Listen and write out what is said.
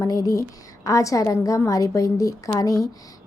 అనేది ఆచారంగా మారిపోయింది. కానీ.